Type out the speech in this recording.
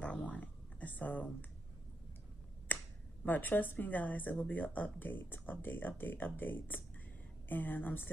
I wanted. So, but trust me, guys, it will be an update, update, update, update. And I'm still